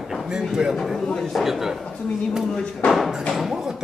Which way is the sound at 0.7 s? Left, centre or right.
Centre.